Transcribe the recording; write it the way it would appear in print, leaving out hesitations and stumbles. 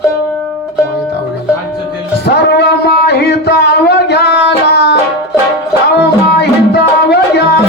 सर्व माहित अवघ्याला, अव माहित अवघ्याला.